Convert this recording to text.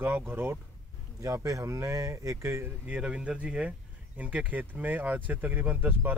गांव घरोट, जहाँ पे हमने एक ये रविंदर जी है, इनके खेत में आज से तकरीबन 10-12